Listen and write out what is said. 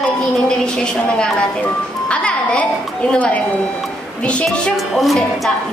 ടീനുവിന്റെ വിശേഷമൊന്നും കാണാത്തത്? അതാണ് ഇന്ന് പറയാൻ പോകുന്നത്. വിശേഷം ഉണ്ട്.